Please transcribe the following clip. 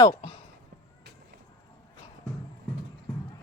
ว